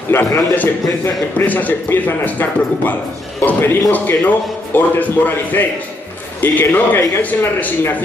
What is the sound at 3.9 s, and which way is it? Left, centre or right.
Speech, left.